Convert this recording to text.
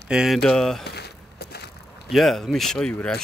And yeah, let me show you what it actually